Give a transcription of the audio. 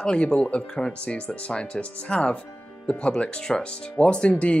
Valuable of currencies that scientists have, the public's trust. Whilst indeed